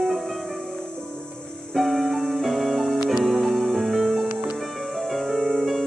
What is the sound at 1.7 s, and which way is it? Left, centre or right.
Music, centre.